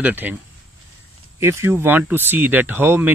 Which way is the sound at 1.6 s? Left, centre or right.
Centre.